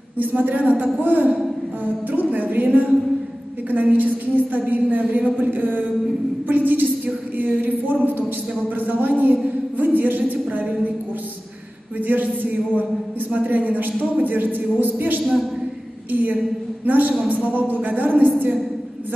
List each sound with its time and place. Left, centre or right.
0.2 s a woman's voice: right
13.3 s a woman's voice: right